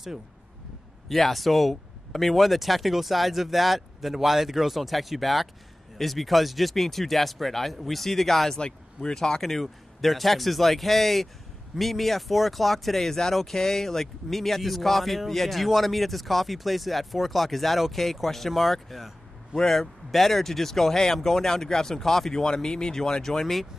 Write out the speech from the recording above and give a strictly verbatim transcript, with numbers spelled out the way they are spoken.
Too. Yeah, so, I mean, one of the technical sides of that, then why the girls don't text you back, Yeah. is because just being too desperate. I we see the guys, like we were talking to, their text Ask them, is like, hey, meet me at four o'clock today. Is that okay? Like, meet me at this Do you want coffee. to? Yeah. Yeah, do you wanna meet at this coffee place at four o'clock? Is that okay? Question mark. Yeah. Where better to just go, hey, I'm going down to grab some coffee. Do you wanna meet me? Do you wanna join me?